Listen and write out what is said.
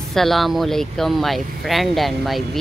السلام علیکم my friend and my.